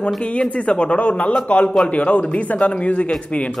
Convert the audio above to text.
ENC சப்போர்ட்டோட ஒரு நல்ல கால் குவாலிட்டியோட ஒரு டீசென்டான மியூசிக் எக்ஸ்பீரியன்ஸ்.